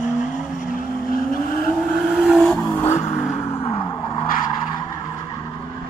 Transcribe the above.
(no speech)